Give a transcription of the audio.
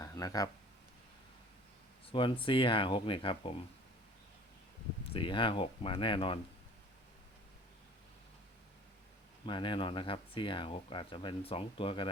นะครับ ส่วน 4 5 6นี่ครับผม 4 5 6 มาแน่นอน มาแน่นอนนะครับ 4 5 6 อาจจะเป็น 2 ตัวก็ได้